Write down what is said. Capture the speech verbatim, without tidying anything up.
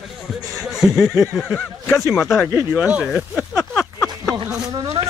Casi matás a Kelly antes. No, no, no, no, no, no.